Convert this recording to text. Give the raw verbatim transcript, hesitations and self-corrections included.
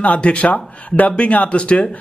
അധ്യക്ഷ, dubbing artist.